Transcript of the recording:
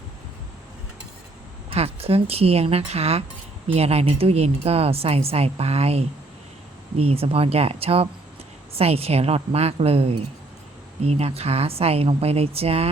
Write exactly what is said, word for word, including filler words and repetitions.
ผักเครื่องเคียงนะคะ มีอะไรในตู้เย็นก็ใส่ใส่ไป นี่สมพรจะชอบ ใส่แครอทมากเลย นี่นะคะใส่ลงไปเลยจ้า